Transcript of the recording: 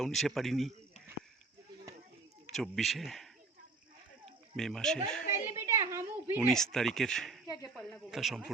19-এ পারিনি, 24শে মে মাসের 19 তারিখের তা সম্পূর্ণ।